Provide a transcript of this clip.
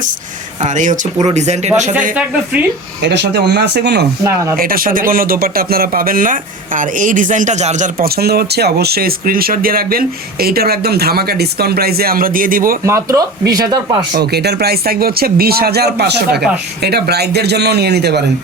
আর এই হচ্ছে পুরো ডিজাইনটা। এটার সাথে থাকবে ফ্রি। এটার সাথে অন্য আছে কোনো? না, না, নাই। এটার সাথে কোনো দোপাট্টা আপনারা পাবেন না। আর এই ডিজাইনটা যার যার পছন্দ হচ্ছে অবশ্যই স্ক্রিনশট দিয়ে রাখবেন। এইটারও একদম ধামাকা ডিসকাউন্ট প্রাইসে আমরা দিয়ে দিব। মাত্র 20,500। ওকে, এটার প্রাইস থাকবে হচ্ছে 20,500 টাকা। 20,500। এটা ব্রাইডদের জন্য নিয়ে নিতে পারেন।